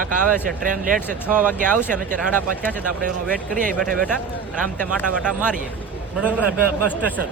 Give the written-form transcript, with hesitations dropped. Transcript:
કાકા આવે છે, ટ્રેન લેટ છે, 6 વાગે આવશે અને અત્યારે 5:30 થયા છે, તો આપણે એનો વેટ કરીએ બેઠા બેઠા, આમ તે માટા બાટા મારીએ. Vadodara bus station.